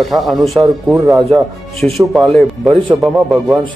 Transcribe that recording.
કથા અનુસાર કુર રાજા શિશુપાલે ભરી સભામાં ભગવાન